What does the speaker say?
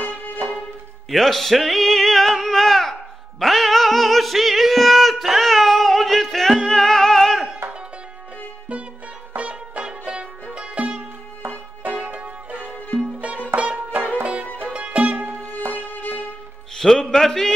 Yaxshiyam bayoshi yetar. Suhbati.